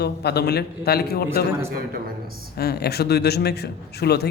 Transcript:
পাদমূলের, তাহলে কি করতে হবে? এটা মাইনাস। হ্যাঁ, 102.16 থেকে।